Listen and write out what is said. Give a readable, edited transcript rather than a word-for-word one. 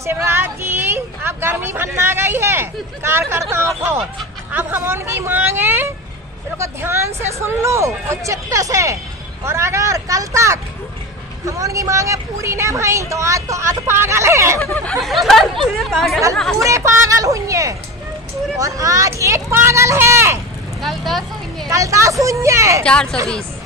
शिवराज जी, अब गर्मी भन्ना गई है कार्यकर्ताओं को। अब हम उनकी मांगे बिल्कुल ध्यान से सुन लो और चित्त से, और अगर कल तक हम उनकी मांगे पूरी नहीं भई तो आज तो आध पागल है, कल पूरे पागल हुई है और आज एक पागल है, कल 10 हुई है, कल 10 हुई है। 420।